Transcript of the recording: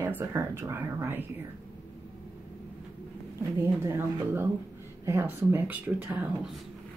Has a hair dryer right here. And then down below, they have some extra towels.